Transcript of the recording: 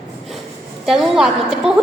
Та ну ладно, ти.